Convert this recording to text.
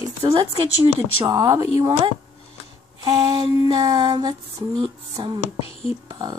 So let's get you the job you want. And let's meet some people.